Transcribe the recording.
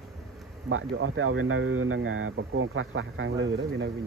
បាក់យកអស់ទៅឲ្យវានៅនឹងអាបង្គងខ្លះខ្លះខាងលើទៅវានៅ។